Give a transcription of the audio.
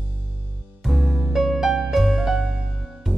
(no speech)